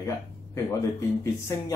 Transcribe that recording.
嘅。譬如我哋辨別聲音。